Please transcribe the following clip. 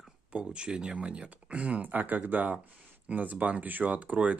получения монет. А когда Нацбанк еще откроет